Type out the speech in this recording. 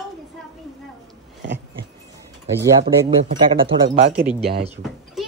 હજી આપણે એક બે ફટાકડા થોડાક બાકી રહી ગયા છે.